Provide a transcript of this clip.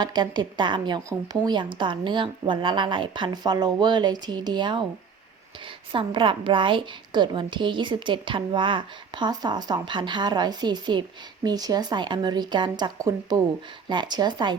อดการติดตามยังคงพุ่งอย่างต่อเนื่องวันละหลายพัน follower เลยทีเดียว สำหรับไบรท์เกิดวันที่ 27 ธันวา พ.ศ. 2540 มีเชื้อสายอเมริกันจากคุณปู่ และเชื้อสาย